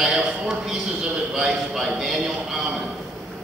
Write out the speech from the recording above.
I have four pieces of advice by Daniel Amen.